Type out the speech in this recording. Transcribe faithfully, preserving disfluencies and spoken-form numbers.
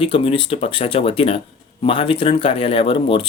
Communist पक्षाच्या वतीनं महावितरण कार्यालयावर मोर्चा.